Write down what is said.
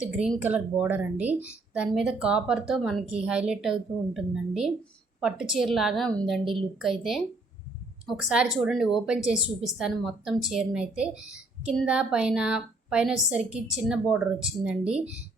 Green colour border అండి. దాని మీద కాపర్తో మనకి హైలైట్ అవుతూ ఉంటుందండి. పట్టు చీర లాగా ఉందండి లుక్ అయితే. ఒకసారి చూడండి, ఓపెన్ చేసి చూపిస్తాను మొత్తం చీరనైతే. కింద పైన వచ్చేసరికి చిన్న బోర్డర్ వచ్చిందండి.